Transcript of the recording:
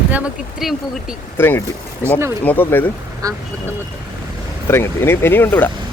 നമുക്ക് ഇത്രയും പൂ കിട്ടി. ഇത്രയും കിട്ടി മൊത്തത്തിലേത്. ആ, മൊത്തം മൊത്തം. ഇത്രയും കിട്ടി. ഇനിയുണ്ട് ഇവിടെ.